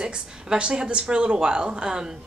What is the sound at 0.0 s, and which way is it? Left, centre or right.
Speech, right.